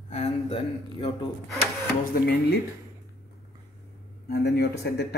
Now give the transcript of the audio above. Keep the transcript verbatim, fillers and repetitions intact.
And then you have to close the main lid, and then you have to set the